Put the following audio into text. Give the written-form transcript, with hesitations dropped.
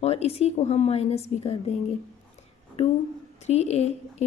और इसी को हम माइनस भी कर देंगे 2 3a।